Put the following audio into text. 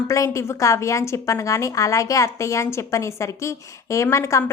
Complaint ఇవ్వు కావ్య అని చెప్పాను కానీ అలాగే అత్తయ్య అని చెప్పనేసరికి ఏమని కంప్లైంట్.